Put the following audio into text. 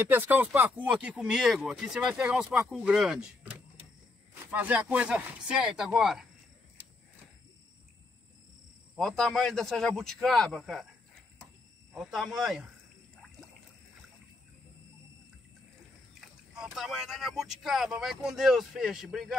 Vem pescar uns pacu aqui comigo. Aqui você vai pegar uns pacu grandes. Fazer a coisa certa agora. Olha o tamanho dessa jabuticaba, cara. Olha o tamanho. Olha o tamanho da jabuticaba. Vai com Deus, peixe. Obrigado.